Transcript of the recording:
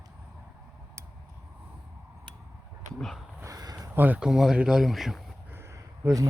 Ale komary dają się. Wezmę.